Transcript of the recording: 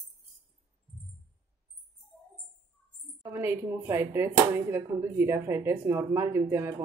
ମାନେ ଏଇଠି ମୁଁ ଫ୍ରାଇଡ଼୍ ରାଇସ୍ ବନେଇଛି, ଦେଖନ୍ତୁ, ଜିରା fried rice normal ଯେମିତି ଆମେ।